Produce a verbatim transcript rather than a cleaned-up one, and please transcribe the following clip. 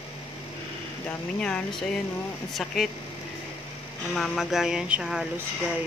Dami niya halos, ayan oh. Ang sakit. Namamagayan siya halos, guys.